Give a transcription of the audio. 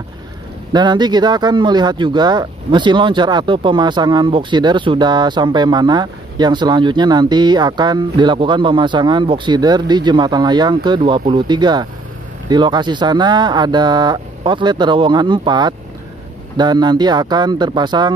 Dan nanti kita akan melihat juga mesin launcher atau pemasangan box header sudah sampai mana, yang selanjutnya nanti akan dilakukan pemasangan box header di jembatan layang ke-23. Di lokasi sana ada outlet terowongan 4 dan nanti akan terpasang.